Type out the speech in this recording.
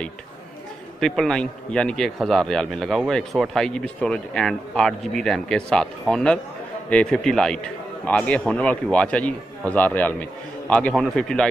999 यानी कि 1000 रियाल में लगा हुआ है, 128 GB storage and 8 GB RAM के साथ। Honour 50 light, आगे हॉनर वाला की वॉच है जी 1000 रियाल में। आगे हॉनर 50 लाइट।